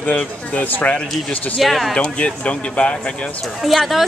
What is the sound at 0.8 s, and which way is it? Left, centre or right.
Speech, left.